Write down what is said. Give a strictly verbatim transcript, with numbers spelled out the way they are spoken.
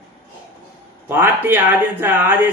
Party ఆదేశ ఆదేశ.